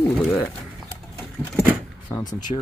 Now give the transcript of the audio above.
Ooh, look at that. Found some cherry.